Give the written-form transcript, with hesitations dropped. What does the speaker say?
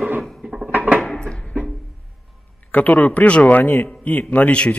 Которую при желании и наличии